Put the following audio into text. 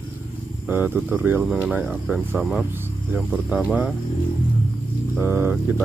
Tutorial mengenai Avenza Maps. Yang pertama, kita